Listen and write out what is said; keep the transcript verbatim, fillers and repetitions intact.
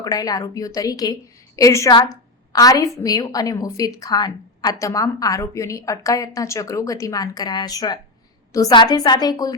પકડાયેલ આરોપીઓ તરીકે ઇરશાદ, આરિફ મેવ અને મુફીદ ખાન, આ તમામ આરોપીઓની અટકાયતના ચક્રો ગતિમાન કરાયા છે. તો સાથે સાથે કુલ